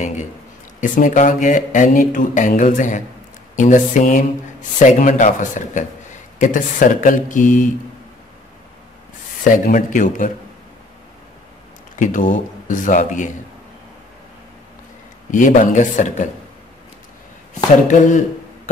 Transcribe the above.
इसमें कहा गया है any two angles हैं in the same segment of a circle। कहते हैं सर्कल की सेगमेंट के ऊपर की दो जाविये हैं। ये बन गया सर्कल। सर्कल।